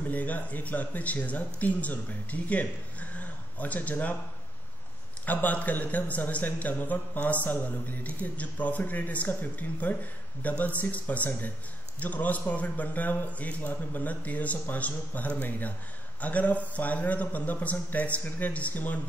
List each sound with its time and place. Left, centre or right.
0.1 s speech: left
5.2 s speech: left